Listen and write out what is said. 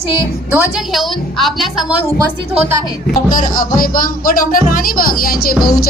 ध्वज घेऊन आपल्या समोर उपस्थित होत आहेत. डॉक्टर अभय बंग व डॉक्टर राणी बंग यांचे बहु.